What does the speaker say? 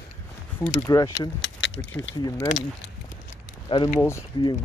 Food aggression, which you see in many animals being.